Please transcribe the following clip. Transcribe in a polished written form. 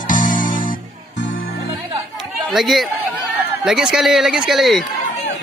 Lagi. Lagi sekali, lagi sekali.